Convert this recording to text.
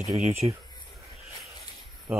Do YouTube.